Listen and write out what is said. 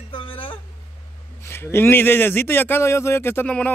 Y ni necesito y acaso yo soy el que está enamorado.